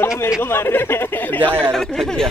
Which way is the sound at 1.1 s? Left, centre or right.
Left.